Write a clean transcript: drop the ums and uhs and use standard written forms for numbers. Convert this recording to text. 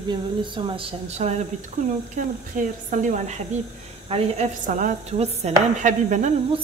Bienvenue sur ma chaîne. ان شاء الله ربي تكونوا كامل بخير. صليوا على الحبيب عليه الف صلاة والسلام، حبيبنا.